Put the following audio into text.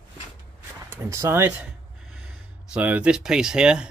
Inside, so this piece here